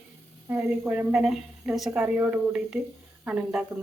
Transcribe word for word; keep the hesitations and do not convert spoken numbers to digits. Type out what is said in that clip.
ഒരു കുഴമ്പനെ ലേശം കറിയോട് കൂടിയിട്ട് ആണ് ഉണ്ടാക്കുന്നത്.